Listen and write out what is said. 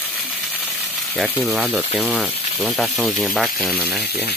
E aqui do lado, ó, tem uma plantaçãozinha bacana, né? Aqui, ó.